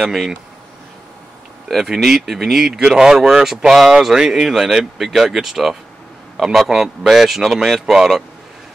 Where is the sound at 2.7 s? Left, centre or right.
Centre.